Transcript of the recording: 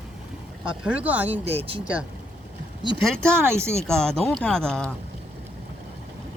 아, 별거 아닌데 진짜 이 벨트 하나 있으니까 너무 편하다.